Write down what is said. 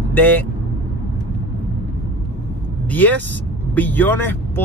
De 10 billones.